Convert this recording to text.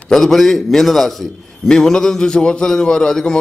తదుపరి మీనరాశి. మీ ఉన్నతిని చూసి ఓర్చలేని వారు అధికం.